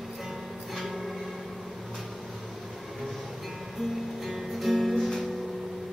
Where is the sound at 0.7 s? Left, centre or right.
Centre.